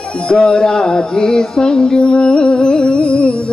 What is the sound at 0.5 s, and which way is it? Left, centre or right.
Music, left.